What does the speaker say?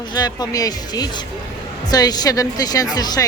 Może pomieścić, co jest 7600.